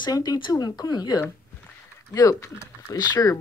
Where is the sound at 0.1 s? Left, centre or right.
Left.